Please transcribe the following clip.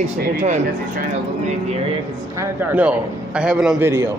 The whole time. Because he's trying to illuminate the area because it's kind of dark. No, I have it on video.